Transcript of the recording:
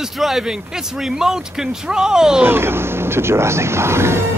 Driving. It's remote control. Welcome to Jurassic Park.